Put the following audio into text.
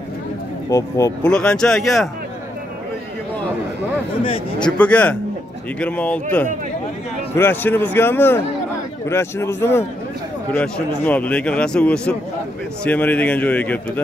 Xo'p, xo'p. Puli qancha aka? Jupiga 26. Kurashchini buzganmi? Kurashchini buzdimi? Kurashchini buzmabdi, lekin rosa o'sib semiradigan joyga kelibdi-da.